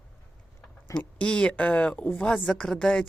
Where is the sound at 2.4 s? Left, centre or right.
Centre.